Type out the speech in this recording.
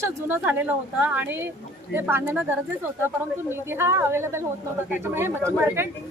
जुनं झालेलं होतं आणि ते बांधणं गरजेचं होतं, परंतु निधी हा अवेलेबल होत नव्हता. त्याच्यामुळे हे मच्छी मार्केट.